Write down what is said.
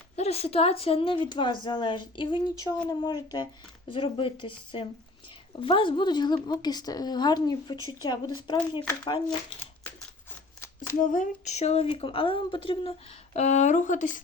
Зараз ситуація не від вас залежить, і ви нічого не можете зробити з цим. У вас будуть глибокі гарні почуття, буде справжнє кохання з новим чоловіком, але вам потрібно рухатись.